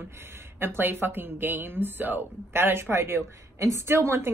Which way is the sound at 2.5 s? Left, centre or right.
Right.